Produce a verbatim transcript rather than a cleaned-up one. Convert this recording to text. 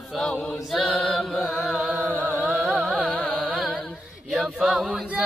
فوز من يا فوز.